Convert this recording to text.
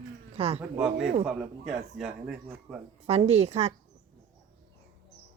ค่ะ เพิ่นบอกเลขความแล้วเพิ่นแก้เสียให้เลยเมื่อก่อน ฝันดีคัก